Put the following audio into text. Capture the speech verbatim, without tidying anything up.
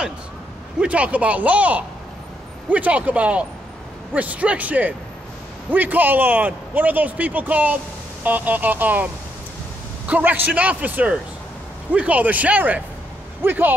We talk about law. We talk about restriction. We call on, what are those people called? Uh, uh, uh, um, correction officers. We call the sheriff. We call